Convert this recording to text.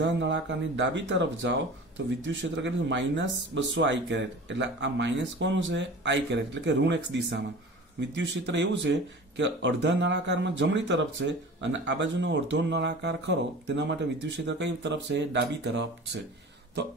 નળાકારની ડાબી તરફ જાઓ તો વિદ્યુત ક્ષેત્ર કેટલું? -200 આઈ કેરેટ. એટલે આ માઇનસ કોનું છે? આઈ કેરેટ, એટલે કે ઋણ એક્સ દિશામાં. વિદ્યુત ક્ષેત્ર એવું છે કે અડધા નળાકારમાં જમણી તરફ છે અને આ બાજુનો અડધો નળાકાર ખરો, તેના માટે વિદ્યુત ક્ષેત્ર કઈ તરફ છે? ડાબી તરફ છે. તો